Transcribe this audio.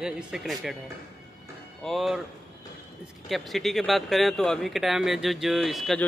इससे कनेक्टेड है। और इसकी कैपेसिटी की बात करें तो अभी के टाइम में जो इसका जो